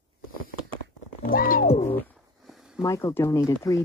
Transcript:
Michael donated 3.